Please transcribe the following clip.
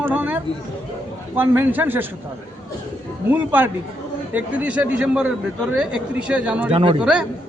সংগঠনের কনভেনশন শেষ করতে হবে। মূল পার্টি 31শে ডিসেম্বরের ভেতরে, 31শে জানুয়ারির ভেতরে।